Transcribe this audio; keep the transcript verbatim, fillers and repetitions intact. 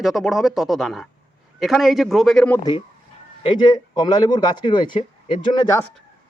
যত বড় হবে তত দানা। এখানে এই যে গ্রো ব্যাগের মধ্যে এই যে কমলালেবুর গাছটি রয়েছে, এর জন্য জাস্ট।